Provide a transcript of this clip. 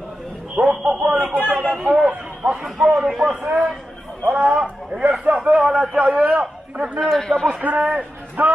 Donc pourquoi le compteur d'impôt? Parce qu'une fois on est coincé, voilà, et il y a le serveur à l'intérieur qui est venu et qui a bousculé deux.